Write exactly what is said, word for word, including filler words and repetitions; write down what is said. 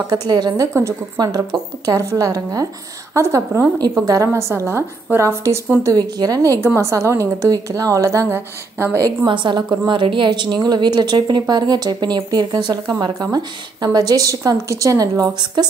பக்கத்தில் இருந்து கொஞ்சம் குக் பண்ணுறப்போ கேர்ஃபுல்லாக இருங்க. அதுக்கப்புறம் இப்போ கரம் மசாலா ஒரு ஹாஃப் டீஸ்பூன் தூவிக்கிறேன். எக் மசாலாவும் நீங்கள் தூவிக்கலாம். அவ்வளோதாங்க, நம்ம எக் மசாலா குருமா ரெடி ஆயிடுச்சு. நீங்களும் வீட்டில் ட்ரை பண்ணி பாருங்கள். ட்ரை பண்ணி எப்படி இருக்குன்னு சொல்ல மறக்காமல் நம்ம ஜெய் ஸ்ரீகாந்த் கிச்சன் அண்ட் வ்லாக்ஸ்க்கு.